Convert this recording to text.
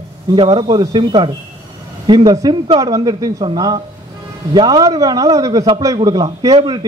இங்கே வரப்போகுது sim card. இந்த சிம் கார்டு வந்துடுச்சுன்னு சொன்னால் யார் வேணாலும் அதுக்கு சப்ளை கொடுக்கலாம். கேபிள்.